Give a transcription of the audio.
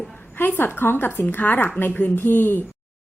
ให้สอดคล้องกับสินค้าหลักในพื้นที่